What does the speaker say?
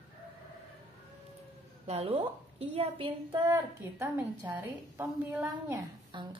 Lalu, iya pinter, kita mencari pembilangnya. Angka.